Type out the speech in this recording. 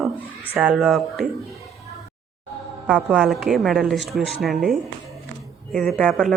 శాల్వా ఒకటి. పాప వాళ్ళకి మెడల్ డిస్ట్రిబ్యూషన్ అండి. ఇది పేపర్లో.